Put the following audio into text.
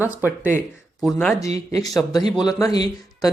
पटते. पूर्णाजी एक शब्दही बोलत नाही.